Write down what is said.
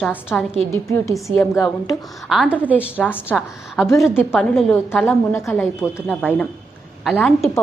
రాష్ట్రానికి డిప్యూటీ సీఎంగా ఉంటూ ఆంధ్రప్రదేశ్ రాష్ట్ర అభివృద్ధి పనులలో తల మునకలైపోతున్న వైనం. అలాంటి.